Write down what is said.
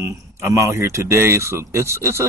I'm out here today, so it's a